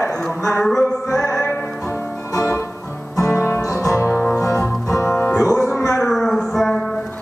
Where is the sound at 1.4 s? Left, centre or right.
Left.